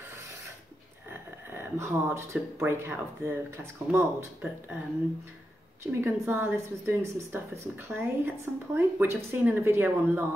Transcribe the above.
hard to break out of the classical mould. But Jimmy Gonzalez was doing some stuff with some clay at some point, which I've seen in a video online.